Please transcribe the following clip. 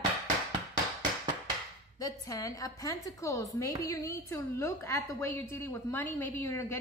The Ten of Pentacles. Maybe you need to look at the way you're dealing with money. Maybe you're